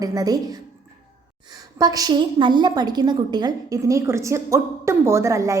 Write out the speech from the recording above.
പക്ഷേ നല്ല പഠിക്കുന്ന കുട്ടികൾ ഇതിനെക്കുറിച്ച് ഒട്ടും ബോധറല്ല.